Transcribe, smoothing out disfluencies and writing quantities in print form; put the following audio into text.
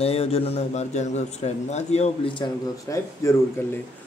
नए हो, जिन्होंने हमारे चैनल को सब्सक्राइब ना किया हो, प्लीज़ चैनल को सब्सक्राइब जरूर कर ले।